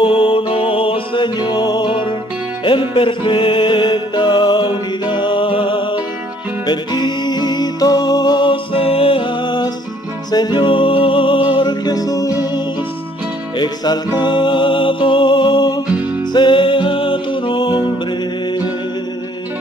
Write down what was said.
Uno, Señor, en perfecta unidad. Bendito seas, Señor Jesús, exaltado sea tu nombre.